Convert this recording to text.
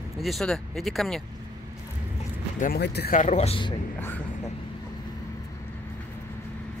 Иди сюда, иди ко мне. Да мой ты хороший.